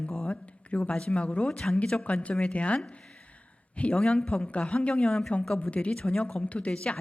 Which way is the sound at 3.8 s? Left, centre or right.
Left.